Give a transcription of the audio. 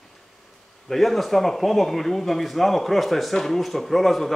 Da jednostavno pomognu ljudima, mi znamo kroz šta je sve društvo prolazilo da